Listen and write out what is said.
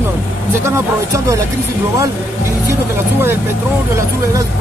Se están aprovechando de la crisis global y diciendo que la suba del petróleo, la suba del gas.